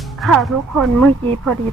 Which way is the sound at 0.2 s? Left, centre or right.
Centre.